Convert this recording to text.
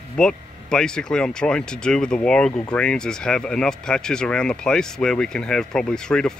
What basically I'm trying to do with the Warrigal Greens is have enough patches around the place where we can have probably 3 to